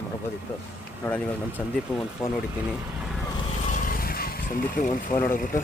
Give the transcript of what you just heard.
ಮಾಡ್ಬೋದಿತ್ತು. ನೋಡೋಣ, ಇವಾಗ ನಮ್ಮ ಸಂದೀಪಿಗೆ ಒಂದು ಫೋನ್ ಹೊಡಿತೀನಿ. ಸಂದೀಪಿಗೆ ಒಂದು ಫೋನ್ ಹೊಡೆದ್ಬಿಟ್ಟು.